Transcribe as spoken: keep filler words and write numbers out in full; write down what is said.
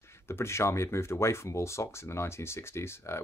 The British Army had moved away from wool socks in the nineteen sixties, uh,